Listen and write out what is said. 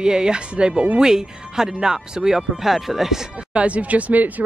Year yesterday, but we had a nap, so we are prepared for this. Guys, we've just made it to